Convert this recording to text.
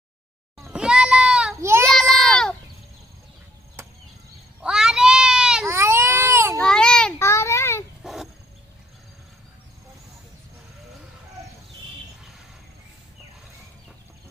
Yellow. Yellow. Orange. Orange. Orange. Orange.